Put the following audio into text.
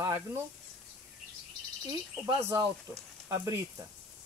Spagno e o basalto, a brita.